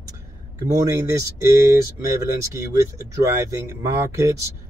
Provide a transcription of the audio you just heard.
Good morning, this is Meir Vilensky with Driving Markets.